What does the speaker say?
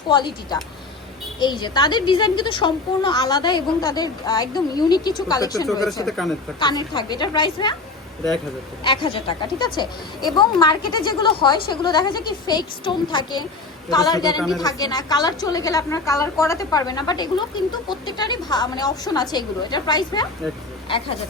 কোয়ালিটিটা। এই যে তাদের ডিজাইন কিন্তু সম্পূর্ণ আলাদা এবং তাদের একদম ইউনিক কিছু কালেকশন রয়েছে। চোখের সাথে কানের থাকবে। কানের থাকবে। এটার প্রাইস ভাইয়া? এটা 1000 টাকা। 1000 টাকা, ঠিক আছে। এবং মার্কেটে যেগুলো হয় সেগুলো দেখা যায় কি ফেক স্টোন থাকে, কালার গ্যারান্টি থাকে না, কালার চলে গেলে আপনার কালার করাতে পারবে না। বাট এগুলো কিন্তু প্রত্যেকটারই মানে অপশন আছে এগুলো। এটার প্রাইস ভাইয়া? 1000। 1000।